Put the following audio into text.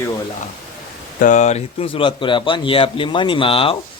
तर इथून सुरुवात करूया आपण. ही आहे आपली मनीमाव.